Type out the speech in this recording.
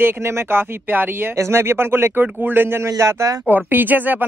देखने में काफी प्यारी है। इसमें भी अपन को liquid cooled engine मिल जाता है और पीछे से अपन